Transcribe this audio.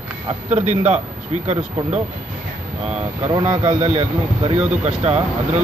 ಹತ್ರದಿಂದ ಸ್ವೀಕರಿಸ್ಕೊಂಡು, corona ಕಾಲದಲ್ಲಿ ಎಲ್ಲರೂ ಕರೆಯೋದು ಕಷ್ಟ, ಅದರಲ್ಲೂ.